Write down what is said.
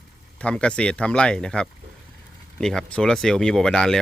ทำเกษตรทำไร่นะครับ นี่ครับโซลาร์เซลล์มีบ่อบาดาลแล้ว